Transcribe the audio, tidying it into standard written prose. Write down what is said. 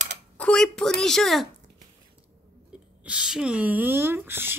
코이프니셔야. 싱.